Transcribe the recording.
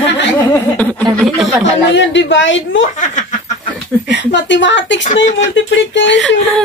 Kanino ba talaga? Ano yung divide mo? Mathematics na yung multiplication.